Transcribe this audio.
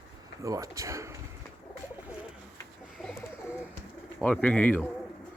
Zobaczcie. Ale pięknie idą.